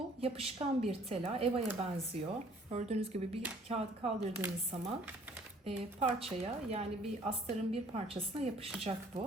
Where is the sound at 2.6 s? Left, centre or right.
Right.